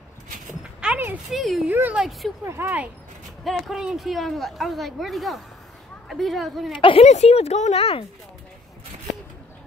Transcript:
I didn't see you. You were like super high. Then I couldn't even see you. I was like, where'd he go? Because I was looking at I couldn't see what's going on.